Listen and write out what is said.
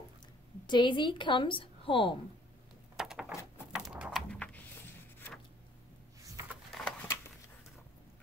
Daisy Comes Home.